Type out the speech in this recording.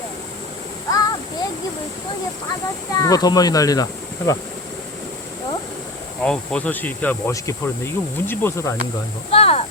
아, 비행기 물속에 빠졌다. 누가 더 많이 날리나? 해봐. 어? 어우, 버섯이 이렇게 멋있게 퍼졌네. 이거 운지버섯 아닌가, 이거? 아빠.